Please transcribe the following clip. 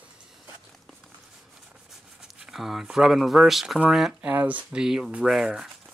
Grubbin reverse, Cramorant as the rare.